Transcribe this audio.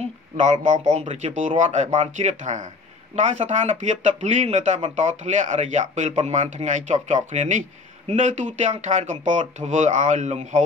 ដល់បងប្អូនប្រជាពលរដ្ឋឲ្យបានជ្រាបថា ដោយស្ថានភាពទឹកភ្លៀងនៅតែបន្តធ្លាក់រយៈពេលប៉ុន្មានថ្ងៃជាប់ៗគ្នានេះ នៅទូទាំងខេត្តកំពត ធ្វើឲ្យលំហូរ